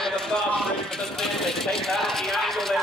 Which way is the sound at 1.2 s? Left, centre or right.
Centre.